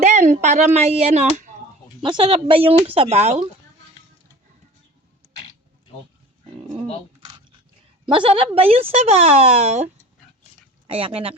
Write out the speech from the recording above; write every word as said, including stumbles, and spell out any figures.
Then, para may ano, masarap ba yung sabaw? Oh. Mm. Masarap ba yung sabaw? Ayan, kinak.